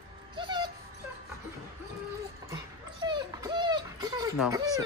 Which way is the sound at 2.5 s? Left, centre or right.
Centre.